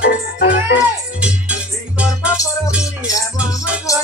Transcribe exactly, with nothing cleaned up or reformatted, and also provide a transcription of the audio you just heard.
ସେଇ କର୍ପ ପର ବୁଲି ଆଇବ ଆମର।